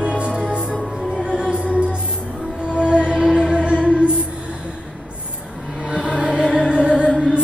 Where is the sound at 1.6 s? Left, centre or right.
Right.